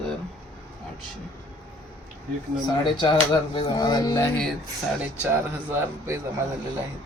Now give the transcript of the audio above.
800. एक नंबर. 4500 रुपये जमा झालेले आहेत. 4500 रुपये जमा झालेले आहेत.